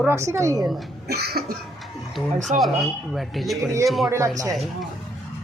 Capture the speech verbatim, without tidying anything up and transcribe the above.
Roxy का ही है ना? दोन हजार वॅटेजपर्यंतची ही कॉईल आहे.